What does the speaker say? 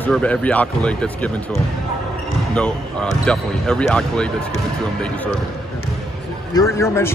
Deserve every accolade that's given to them. No, definitely. Every accolade that's given to them, they deserve it. You're mentioning.